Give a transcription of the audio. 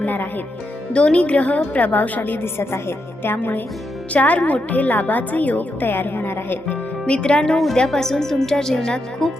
आहेत. दोन्ही ग्रह प्रभावशाली दिसत आहेत, त्यामुळे चार मोठे लाभाचे योग तयार होणार आहेत. मित्रांनो, उद्यापासून तुमच्या जीवनात खूप